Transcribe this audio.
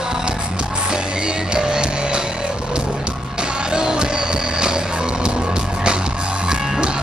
Saying, hey, oh,